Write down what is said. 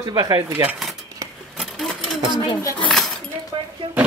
بخیر دیگه.